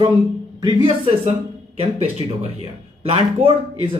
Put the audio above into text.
From previous session can paste it over here. Plant code is